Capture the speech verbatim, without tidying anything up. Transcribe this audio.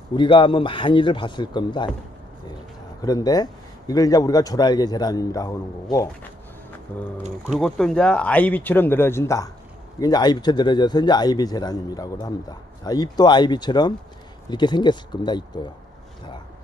우리가 뭐 많이들 봤을 겁니다. 예, 자, 그런데 이걸 이제 우리가 조랄개 제라늄이라고 하는 거고, 어, 그리고 또 이제 아이비처럼 늘어진다. 이게 이제 아이비처럼 늘어져서 이제 아이비 제라늄이라고도 합니다. 자, 잎도 아이비처럼 이렇게 생겼을 겁니다. 잎도요. 자.